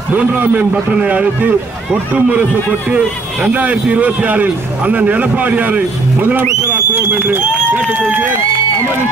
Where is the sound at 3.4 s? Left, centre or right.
Right.